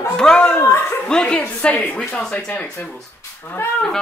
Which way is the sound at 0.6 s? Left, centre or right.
Left.